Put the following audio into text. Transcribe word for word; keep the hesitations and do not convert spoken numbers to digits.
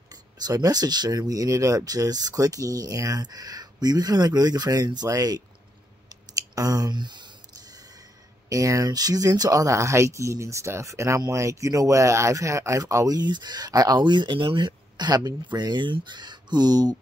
So I messaged her and we ended up just clicking and we become like really good friends. Like, um, and she's into all that hiking and stuff. And I'm like, you know what? I've had, I've always, I always end up having friends who